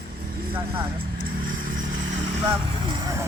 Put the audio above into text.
มีราคาครับ ผมคิดว่ามันอยู่นี่นะครับ